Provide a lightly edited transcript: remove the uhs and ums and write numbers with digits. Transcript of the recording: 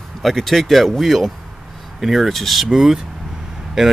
I could take that wheel in here that's just smooth, and